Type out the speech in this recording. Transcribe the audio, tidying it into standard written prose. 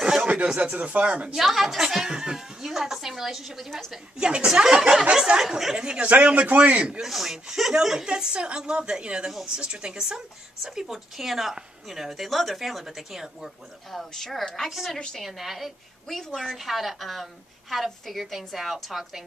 Shelby does that to the firemen. Y'all have the same. You have the same relationship with your husband. Yeah, exactly. And he goes, Say I'm the queen. You're the queen. No, but that's so. I love that. You know, the whole sister thing, because some people cannot. You know, they love their family, but they can't work with them. Oh, sure. I can understand that. We've learned how to figure things out, talk things.